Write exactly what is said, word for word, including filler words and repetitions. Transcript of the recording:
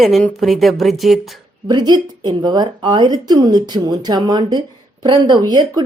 புனித Brigitte. Brigitte என்பவர் ஆயிரத்தி முன்னூற்றி மூன்றாம் ஆண்டு பிறந்த உயர்குடி.